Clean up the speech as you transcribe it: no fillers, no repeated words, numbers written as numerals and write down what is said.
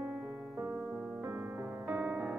(no speech)